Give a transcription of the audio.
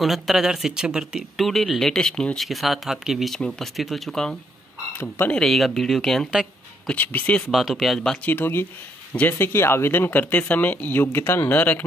69,000 शिक्षक भर्ती today latest news के साथ आपके बीच में उपस्थित हो चुका हूं। तो बने रहिएगा वीडियो के अंत तक। कुछ विशेष बातों पे आज बातचीत होगी, जैसे कि आवेदन करते समय योग्यता न रखने।